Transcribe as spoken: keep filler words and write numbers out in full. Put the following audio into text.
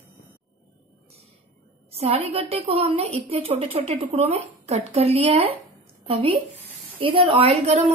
सारे गट्टे को हमने इतने छोटे छोटे टुकड़ों में कट कर लिया है। अभी इधर ऑयल गरम।